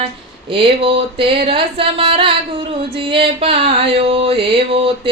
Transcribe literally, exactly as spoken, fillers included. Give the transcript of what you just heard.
એવો તે રસ મારા ગુરુજીએ પાયો, એવો તે.